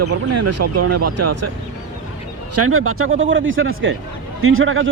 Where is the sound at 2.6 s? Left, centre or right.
Right.